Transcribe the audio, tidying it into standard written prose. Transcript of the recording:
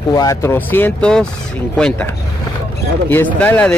450. Y está la de